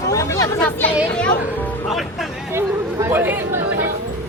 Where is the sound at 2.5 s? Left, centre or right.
Right.